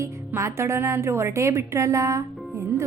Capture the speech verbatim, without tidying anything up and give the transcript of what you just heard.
ಮಾತಾಡೋಣ ಅಂದರೆ ಹೊರಟೇ ಬಿಟ್ರಲ್ಲ ಎಂದು.